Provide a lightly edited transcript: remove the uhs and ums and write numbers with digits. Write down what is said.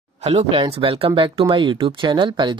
Hello friends, welcome back to my YouTube channel. पहले।